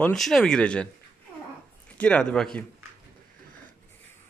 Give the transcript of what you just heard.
Onun içine mi gireceksin? Evet. Gir hadi bakayım.